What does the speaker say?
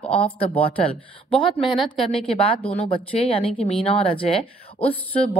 Of the bottle. बहुत मेहनत करने के बाद दोनों बच्चे यानी कि मीना और अजय उस